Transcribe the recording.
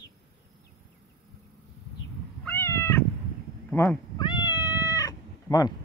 Come on. Come on.